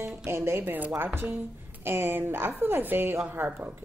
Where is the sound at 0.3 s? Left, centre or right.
Right.